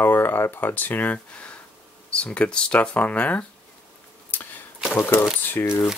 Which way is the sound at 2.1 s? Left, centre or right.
Centre.